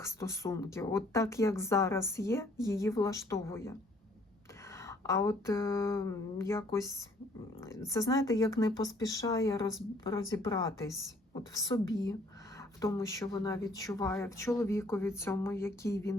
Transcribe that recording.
Стосунків. От так, як зараз є, її влаштовує. А от якось, це, знаєте, як не поспішає розібратись от в собі, в тому, що вона відчуває, в чоловікові цьому, який він.